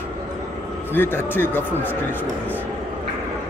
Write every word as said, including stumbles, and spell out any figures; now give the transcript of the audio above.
Tinoita tega from scratch wise.